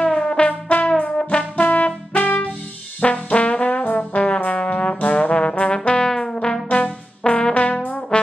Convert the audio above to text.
(no speech)